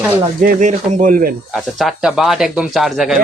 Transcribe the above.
যে যেরকম বলবেন। আচ্ছা, চারটা বাট একদম চার জায়গায়।